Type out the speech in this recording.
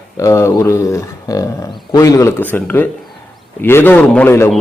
ஒரு கோயில்களுக்கு சென்று ஏதோ ஒரு மூலையில்.